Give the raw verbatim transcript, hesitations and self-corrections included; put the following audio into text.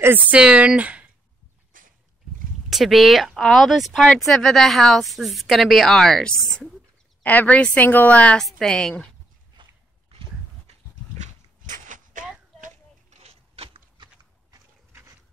Is soon to be, all those parts of the house is gonna be ours. Every single last thing.